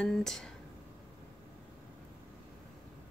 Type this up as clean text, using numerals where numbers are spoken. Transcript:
And